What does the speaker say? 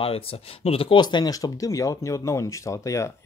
Ну, до такого состояния, чтобы дым, я вот ни одного не читал. Это я.